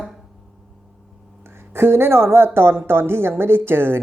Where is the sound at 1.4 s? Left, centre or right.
Right.